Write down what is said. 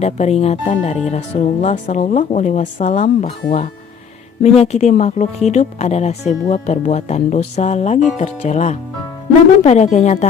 Ada peringatan dari Rasulullah Shallallahu Alaihi Wasallam bahwa menyakiti makhluk hidup adalah sebuah perbuatan dosa lagi tercela. Namun pada kenyataannya